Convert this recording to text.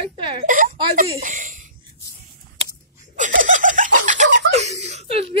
Right there. Or this.